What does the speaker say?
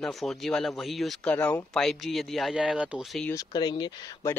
4G वाला वही use कर रहा हूँ। 5G यदि आ जाएगा तो उसे यूज़ करेंगे, बट।